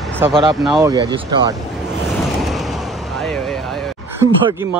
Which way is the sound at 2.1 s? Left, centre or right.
Centre.